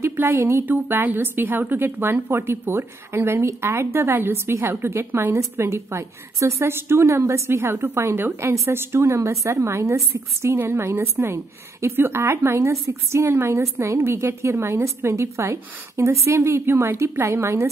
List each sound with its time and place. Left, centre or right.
0.0 s a woman's voice: right
10.6 s speech: right